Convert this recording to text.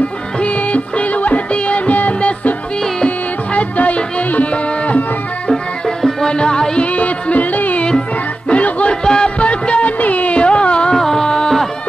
وبكيت غير وحدي أنا ما شفيت حدا، وأنا عييت مليت من الغربة بركاني.